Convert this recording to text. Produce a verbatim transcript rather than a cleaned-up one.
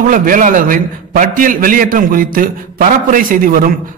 வேளாளர்களின் பட்டியல் வெளியேற்றம் குறித்து பரப்புரை செய்து வரும்.